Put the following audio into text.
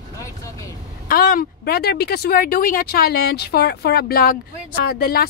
No, it's okay. Brother, because we are doing a challenge for a blog. The last